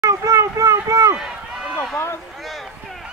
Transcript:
Blue, blue, blue, blue. Let's go, five.